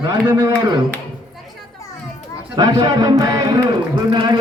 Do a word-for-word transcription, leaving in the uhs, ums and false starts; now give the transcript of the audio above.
రాజన్న గారు లక్ష తొంభై ఐదు. సూర్యనారాయణ.